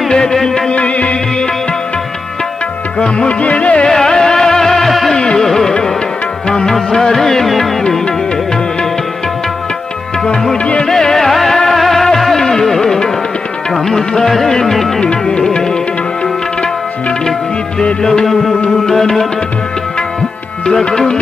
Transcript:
कम जेड़े आया सी कम सारे मुक गए, कम जेड़े आया सी कम सारे मुक गए। चंगे कीते लहू नाल। जख्म।